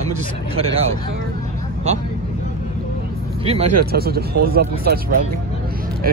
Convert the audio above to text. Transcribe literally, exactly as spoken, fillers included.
I'm gonna just cut it out. Huh? Can you imagine a Tesla just pulls up and starts revving?